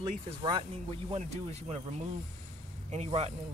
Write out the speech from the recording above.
Leaf is rotting. What you want to do is you want to remove any rotten